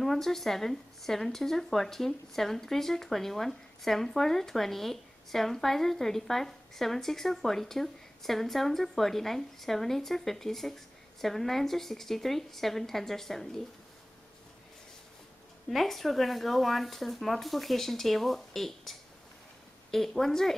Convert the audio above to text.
Ones are 7, 7 twos are 14, 7 threes are 21, 7 fours are 28, 7 fives are 35, 7 six are 42, 7 sevens are 49, 7 eights are 56, 7 nines are 63, 7 tens are 70. Next, we're going to go on to the multiplication table 8. 8 ones are